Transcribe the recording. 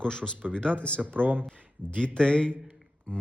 Також розповідатися про дітей.